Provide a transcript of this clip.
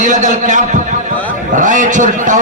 Neelagal camp, Raichur town.